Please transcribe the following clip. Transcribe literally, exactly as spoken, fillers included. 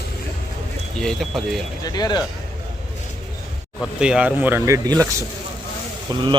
ఇవి అయితే పదివేలు. కొత్త ఆరుమూరు అండి, డీలక్స్ ఫుల్.